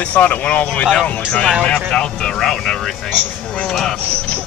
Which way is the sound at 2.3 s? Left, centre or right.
Centre.